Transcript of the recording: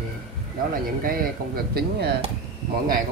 Đó là những cái công việc chính mỗi ngày.